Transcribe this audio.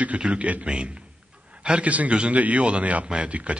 Kötülük etmeyin. Herkesin gözünde iyi olanı yapmaya dikkat.